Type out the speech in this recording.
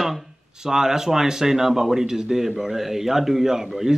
So that's why I ain't say nothing about what he just did, bro. Hey, y'all do y'all, bro.